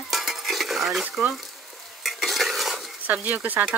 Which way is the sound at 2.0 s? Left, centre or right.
Centre.